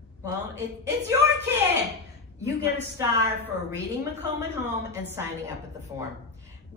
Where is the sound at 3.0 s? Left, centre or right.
Centre.